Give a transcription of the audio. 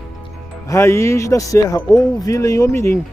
Raiz da Serra ou Vila Inhomirim.